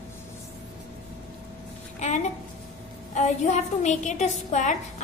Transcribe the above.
And you have to make it a square.